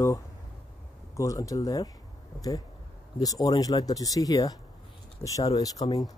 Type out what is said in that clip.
Goes until there. Okay, this orange light that you see here, the shadow is coming.